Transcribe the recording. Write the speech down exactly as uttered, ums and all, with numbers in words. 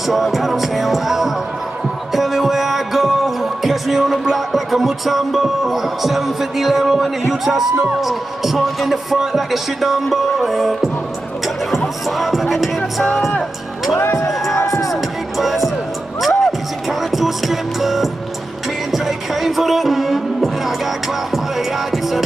So I got 'em saying wow. Everywhere I go, catch me on the block like a Mutombo. seven fifty Lambo in the Utah snow. Trunk in the front like that shit Dumbo. Yeah. Got the roof up like a nip tuck. Pull up to the house with some big butts. Turn the kitchen counter to a strip club. Me and Drake came for the. When I got clout, all of y'all just a.